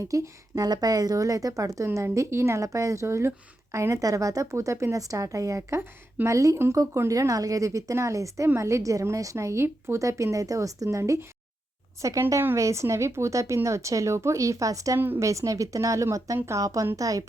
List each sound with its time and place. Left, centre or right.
0.0 s a woman's voice: right
14.9 s a woman's voice: right
15.2 s a woman's voice: right